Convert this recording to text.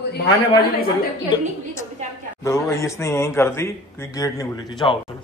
बहानेबाजी नहीं करो। गेट नहीं खुली तो बेचारा क्या। देखो इसने यहीं कर दी क्योंकि गेट नहीं खुली थी। जाओ चलो।